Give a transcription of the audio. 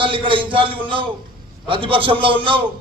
ఇక్కడ ఇన్ఛార్జ్ ఉన్నావు, ప్రతిపక్షంలో ఉన్నావు.